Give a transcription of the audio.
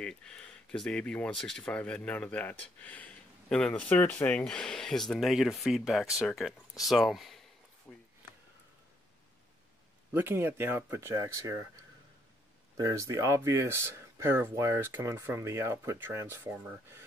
Because the AB165 had none of that. And then the third thing is the negative feedback circuit. So, looking at the output jacks here, there's the obvious pair of wires coming from the output transformer.